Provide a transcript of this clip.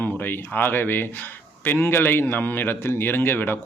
முறை. ஆகவே பெண்களை நம்மிடத்தில் நெருங்க விடக்கூடாது.